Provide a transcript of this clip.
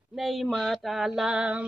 Nei mata lam.